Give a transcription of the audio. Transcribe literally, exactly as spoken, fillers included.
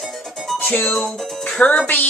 to Kirby.